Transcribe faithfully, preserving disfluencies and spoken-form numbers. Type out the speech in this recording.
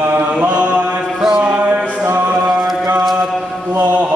Life, Christ our God, Lord.